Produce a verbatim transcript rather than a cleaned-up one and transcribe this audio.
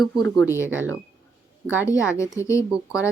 দুপুর গড়িয়ে গেল। গাড়ি আগে থেকেই বুক করা।